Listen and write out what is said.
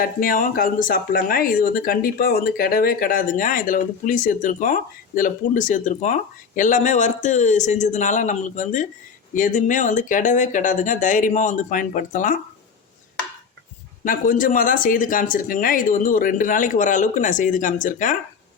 சட்னியாகவும் கலந்து சாப்பிட்லாங்க. இது வந்து கண்டிப்பாக வந்து கெடவே கெடாதுங்க. இதில் வந்து புளி சேர்த்துருக்கோம், இதில் பூண்டு சேர்த்துருக்கோம். எல்லாமே வறுத்து செஞ்சதுனால நம்மளுக்கு வந்து எதுவுமே வந்து கெடவே கெடாதுங்க. தைரியமாக வந்து பயன்படுத்தலாம். நான் கொஞ்சமாக தான் செய்து காமிச்சிருக்கேங்க. இது வந்து ஒரு 2 நாளைக்கு வர அளவுக்கு நான் செய்து காமிச்சிருக்கேன்.